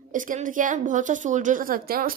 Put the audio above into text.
इसके अंदर क्या है, बहुत सारे सोल्जर्स आ सकते हैं।